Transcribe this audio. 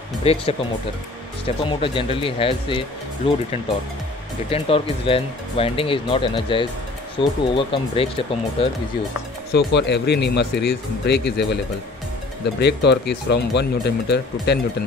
Brake stepper motor. Stepper motor generally has a low detent torque. Detent torque is when winding is not energized, so to overcome brake stepper motor is used. So for every NEMA series, brake is available. The brake torque is from 1 Nm to 10 Nm.